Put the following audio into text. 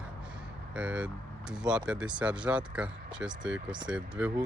2,50 жатка чистої коси, двигун.